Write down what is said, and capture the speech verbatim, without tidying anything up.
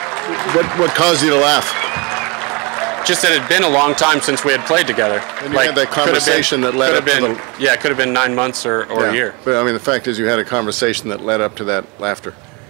What, what caused you to laugh? Just that it had been a long time since we had played together. And you had that conversation that led up to been, the... Yeah, it could have been nine months or, or yeah. a year. But I mean, the fact is you had a conversation that led up to that laughter.